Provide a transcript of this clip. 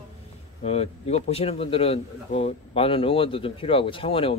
이거 보시는 분들은 뭐 많은 응원도 좀 필요하고 창원에.